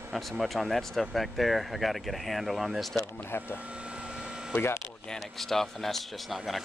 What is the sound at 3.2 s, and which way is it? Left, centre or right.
Speech, left.